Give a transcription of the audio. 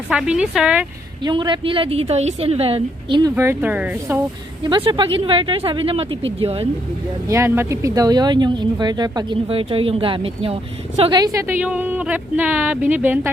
Sabi ni sir, yung rep nila dito is inverter. So, di ba sir, pag inverter, sabi na matipid yon? Yan, matipid daw yon yung inverter, pag inverter yung gamit nyo. So guys, ito yung rep na binibenta.